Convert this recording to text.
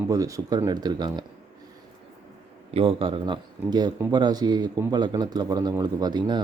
9 சுக்கிரன் எடுத்திருக்காங்க யோகக்காரகனா. இங்கே கும்பராசி கும்ப லக்னத்தில் பிறந்தவங்களுக்கு பார்த்திங்கன்னா